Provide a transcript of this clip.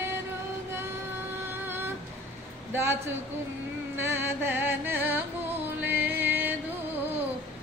దాచుకున్న ధనము లేదు.